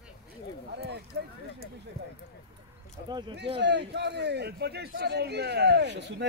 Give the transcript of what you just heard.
Wyżej, Kary! 20 wolne!